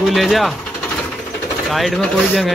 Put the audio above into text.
ले जा, साइड में कोई जगह।